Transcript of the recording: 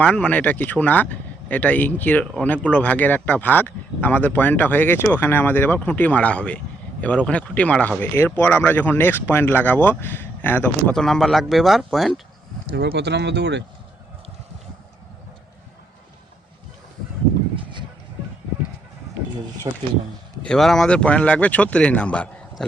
মানে এটা কিছু না, এটা ইঞ্চির অনেকগুলো ভাগের একটা ভাগ। আমাদের পয়েন্টটা হয়ে গেছে, ওখানে আমাদের এবার খুঁটি মারা হবে। এবার ওখানে খুঁটি মারা হবে। এরপর আমরা যখন নেক্সট পয়েন্ট লাগাবো, তখন কত নাম্বার লাগবে এবার পয়েন্ট? এবার কত নম্বর দেবো রে? 36 নম্বর। এবার আমাদের পয়েন্ট লাগবে 36 নাম্বার। তাহলে।